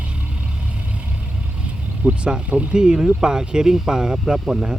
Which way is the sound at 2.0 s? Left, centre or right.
Right.